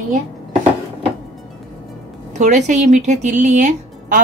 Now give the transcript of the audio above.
है। थोड़े से ये मीठे तिल लिए हैं। आप।